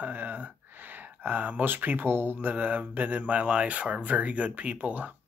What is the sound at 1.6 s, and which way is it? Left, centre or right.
Speech, right.